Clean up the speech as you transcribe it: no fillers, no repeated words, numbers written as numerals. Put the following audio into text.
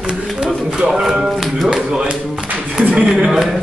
Ton corps, les oreilles, tout.